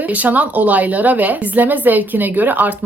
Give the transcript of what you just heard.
yaşanan olaylara ve izleme zevkine göre artmaktadır.